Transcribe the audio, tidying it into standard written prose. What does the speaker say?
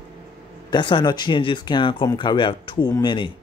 That's why no changes can't come, because we have too many.